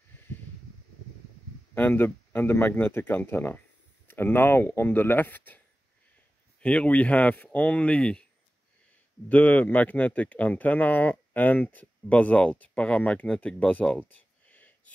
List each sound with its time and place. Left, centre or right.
1.8 s speech: left
6.6 s speech: centre
9.3 s speech: left